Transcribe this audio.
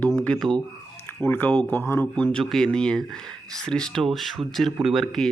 ধূমকেতু, উল্কা ও গ্রহাণুপুঞ্জকে নিয়ে সৃষ্ট সূর্যের পরিবারকে